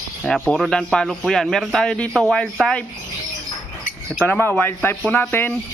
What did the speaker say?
Kaya puro dan palo po yan. Meron tayo dito wild type. Ito naman, wild type po natin.